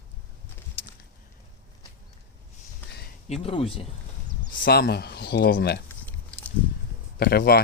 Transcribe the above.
І, друзі, саме головне, переваги.